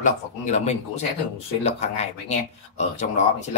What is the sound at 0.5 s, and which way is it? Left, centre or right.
Speech, centre.